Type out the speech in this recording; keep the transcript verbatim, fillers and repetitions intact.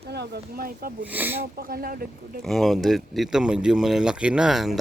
Kana gagmay pa bulinaw pa kana dagko dagko. Oh, di- dito medyo malalaki na. Ang.